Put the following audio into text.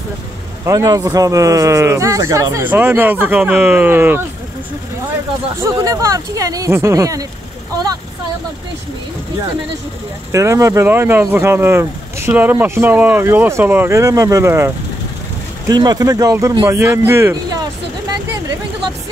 Ay Nazlı xanım. Ay Nazlı xanım. Jiguli var ki, yəni heç yəni ona sayırlar 5000, heç mənə Jiguliyə. Eləmə belə ay Nazlı xanım. Kişiləri maşına alaq, yola salaq, eləmə belə. Qiymətini qaldırma, yendir. Yarısıdır. Mən demirəm, indi lap.